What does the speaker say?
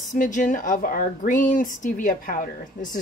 Smidgen of our green stevia powder. This